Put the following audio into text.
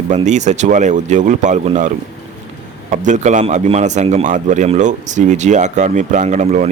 సిబ్బంది, సచివాలయ ఉద్యోగులు పాల్గొన్నారు. అబ్దుల్ కలాం అభిమాన సంఘం ఆధ్వర్యంలో శ్రీ విజయ అకాడమీ ప్రాంగణంలోని.